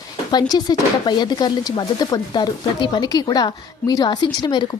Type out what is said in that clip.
పనిచేసే చోట పై అధికారుల నుంచి మద్దతు పొందుతారు. ప్రతి పనికి కూడా మీరు ఆశించిన మేరకు.